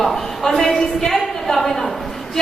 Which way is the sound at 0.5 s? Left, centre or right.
Centre.